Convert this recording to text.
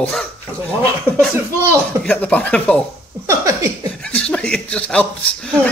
What? What's it for? Get the pineapple. Why? It just helps.